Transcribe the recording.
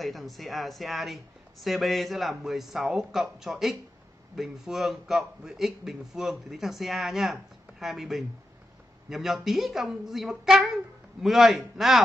Thằng CA, CA đi. CB sẽ là 16 cộng cho x bình phương cộng với x bình phương thì tính thằng CA nhá, 20 bình. Nhầm nhò tí cộng gì mà căng. 10 nào.